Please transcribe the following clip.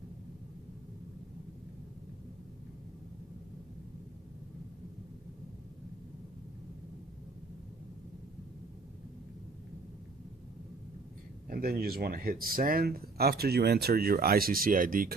And then you just want to hit send after you enter your ICCID